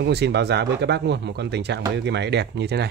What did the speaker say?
Cũng xin báo giá với các bác luôn một con tình trạng với cái máy đẹp như thế này.